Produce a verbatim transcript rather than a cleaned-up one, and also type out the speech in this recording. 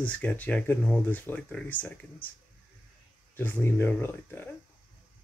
Is sketchy. I couldn't hold this for like thirty seconds. Just leaned over like that.